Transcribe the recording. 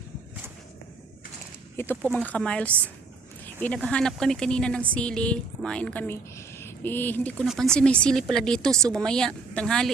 Ito po mga kamiles. Eh, naghahanap kami kanina ng sili. Kumain kami. Eh, hindi ko napansin may sili pala dito. So, mamaya, tanghali.